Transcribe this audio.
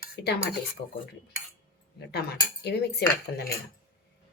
ఈ టమాటా వేసుకోకండి, టమాటా ఇవి మిక్సీ పట్టుకుందాం ఇక.